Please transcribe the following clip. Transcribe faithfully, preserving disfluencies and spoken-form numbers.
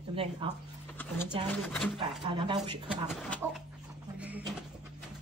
对不对？好，我们加入一百啊两百五十克啊。好哦。